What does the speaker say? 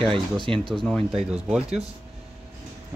Hay 292 voltios.